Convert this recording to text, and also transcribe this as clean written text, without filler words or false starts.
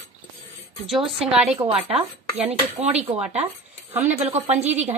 जो सिंगाड़े को आटा यानी कि कौड़ी को आटा हमने बिल्कुल पंजीरी।